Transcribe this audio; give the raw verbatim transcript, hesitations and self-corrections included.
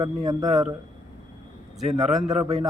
ની અંદર જે નરેન્દ્રભાઈના.